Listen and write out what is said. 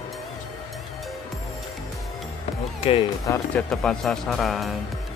Oke, target tepat sasaran.